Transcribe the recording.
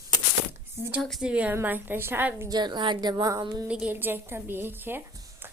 Sizi çok seviyorum arkadaşlar. Videolar devamında gelecek tabii ki.